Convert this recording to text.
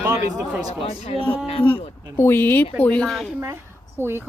Bob is the first class. ใช้ระบบน้ำหยด ปุ๋ย เป็นเวลาใช่ไหม ปุ๋ย